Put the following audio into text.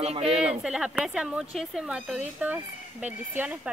Así que se les aprecia muchísimo a toditos. Bendiciones para